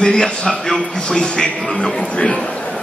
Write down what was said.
Deveria saber o que foi feito no meu governo.